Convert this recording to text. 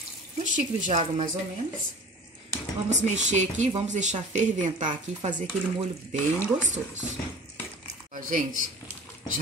Uma xícara de água mais ou menos. Vamos mexer aqui, vamos deixar ferventar aqui e fazer aquele molho bem gostoso. Ó, gente, já